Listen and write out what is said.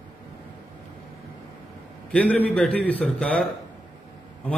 केंद्र में बैठी हुई सरकार।